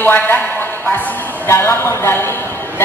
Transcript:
Wadah motivasi dalam menggali.